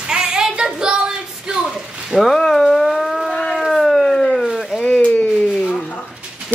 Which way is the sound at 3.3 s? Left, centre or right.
Centre.